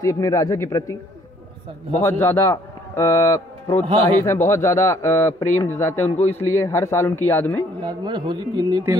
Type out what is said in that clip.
अपने राजा के प्रति बहुत ज़्यादा प्रोत्साहित हैं, बहुत ज़्यादा प्रेम जताते हैं उनको, इसलिए हर साल उनकी याद में होली 3 दिन।